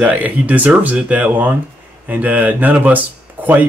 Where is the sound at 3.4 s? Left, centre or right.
Right.